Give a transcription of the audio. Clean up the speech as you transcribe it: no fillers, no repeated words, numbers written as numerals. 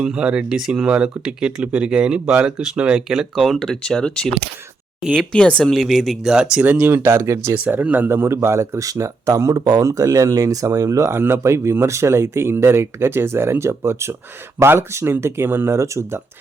సింహారెడ్డి సినిమాలకు టికెట్లు పెరిగాయని బాలకృష్ణ వ్యాఖ్యలకు కౌంటర్ ఇచ్చారు చిరు. ఏపీ అసెంబ్లీ వేదికగా చిరంజీవిని టార్గెట్ చేశారు నందమూరి బాలకృష్ణ. తమ్ముడు పవన్ కళ్యాణ్ లేని సమయంలో అన్నపై విమర్శలు అయితే ఇండైరెక్ట్గా చేశారని చెప్పొచ్చు. బాలకృష్ణ ఇంతకేమన్నారో చూద్దాం.